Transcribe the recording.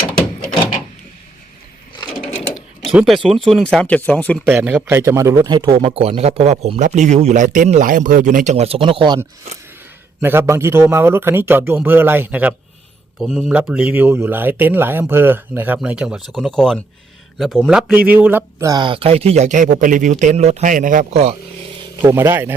0800137208 นะครับใครจะมาดูรถให้โทรมาก่อนนะครับ เพราะว่าผมรับรีวิวอยู่หลายเต็นท์หลายอำเภออยู่ในจังหวัดสกลนคร นะครับ บางทีโทรมาว่ารถคันนี้จอดอยู่อำเภออะไรนะครับ ผมรับรีวิวอยู่หลายเต็นท์หลายอำเภอนะครับ ในจังหวัดสกลนคร แล้วผมรับรีวิวรับใครที่อยากจะให้ผมไปรีวิวเต็นท์รถให้นะครับ ก็ โทรมาได้นะ